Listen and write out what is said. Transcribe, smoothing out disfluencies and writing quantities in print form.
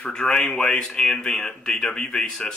For drain, waste, and vent, DWV systems.